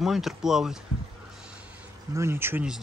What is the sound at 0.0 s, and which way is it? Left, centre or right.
Speech, centre.